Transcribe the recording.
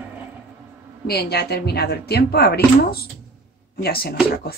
Bien, ya ha terminado el tiempo, abrimos, ya se nos ha cocido.